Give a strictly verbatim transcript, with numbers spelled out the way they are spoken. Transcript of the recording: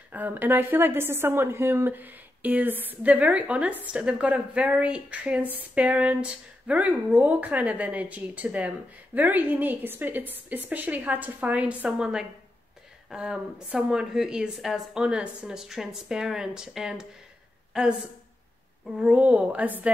Um, and I feel like this is someone whom is, they're very honest. They've got a very transparent, very raw kind of energy to them. Very unique. It's, it's especially hard to find someone like, um, someone who is as honest and as transparent and as raw as they.